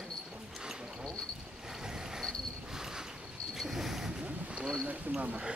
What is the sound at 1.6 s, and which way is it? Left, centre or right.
Vehicle, centre.